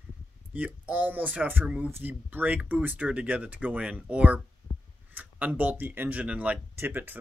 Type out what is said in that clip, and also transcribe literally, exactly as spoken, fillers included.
You almost have to remove the brake booster to get it to go in, or unbolt the engine and like tip it to the